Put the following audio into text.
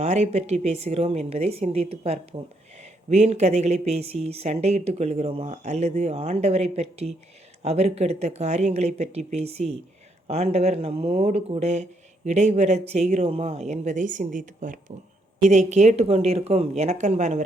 யாரை பற்றி பேசுகிறோம் என்பதை சிந்தித்து பார்ப்போம். வீண் கதைகளை பேசி சண்டையிட்டுக் கொள்கிறோமா, அல்லது ஆண்டவரை பற்றி அவருக்கு அடுத்த காரியங்களை பற்றி பேசி ஆண்டவர் நம்மோடு கூட இடைபடச் செய்கிறோமா என்பதை சிந்தித்து பார்ப்போம். இதை கேட்டுக்கொண்டிருக்கும் எனக்கன்பானவர்.